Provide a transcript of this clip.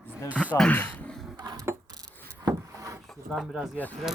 Bizde 3 kaldı. Şuradan biraz getirelim.